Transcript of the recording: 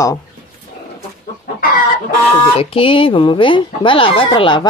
Ó. Deixa eu ver aqui, vamos ver. Vai lá, vai pra lá, vai.